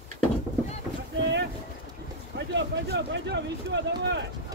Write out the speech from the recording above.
Пошли! Пойдем, пойдем, пойдем, еще давай!